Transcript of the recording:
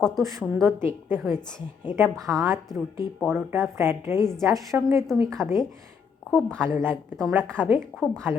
কত সুন্দর দেখতে হয়েছে। এটা ভাত, রুটি, পরোটা, ফ্রায়েড রাইস যার সঙ্গে তুমি খাবে খুব ভালো লাগবে, তোমরা খাবে খুব ভালো।